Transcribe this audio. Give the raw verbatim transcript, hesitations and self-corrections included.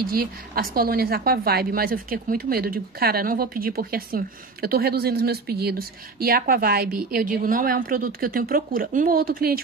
Pedir as colônias Aquavibe, mas eu fiquei com muito medo. Eu digo, cara, não vou pedir porque assim, eu tô reduzindo os meus pedidos. E Aquavibe, eu digo, não é um produto que eu tenho procura. Um ou outro cliente